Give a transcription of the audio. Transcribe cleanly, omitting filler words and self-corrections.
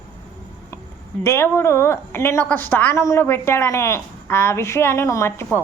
దేవుడు నిన్ను ఒక స్థానంలో పెట్టాడనే ఆ విషయాన్ని నువ్వు మర్చిపోవు.